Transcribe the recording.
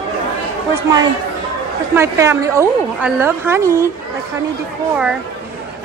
Where's my family? Oh, I love honey, like honey decor.